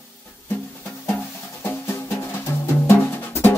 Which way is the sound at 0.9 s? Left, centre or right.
Left.